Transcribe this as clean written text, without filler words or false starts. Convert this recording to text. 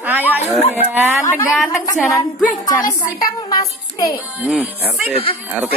Ayo ayo ganteng-ganteng janan B jan sip. Mas B. RT.